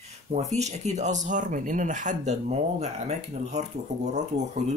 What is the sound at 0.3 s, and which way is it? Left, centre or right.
Speech, right.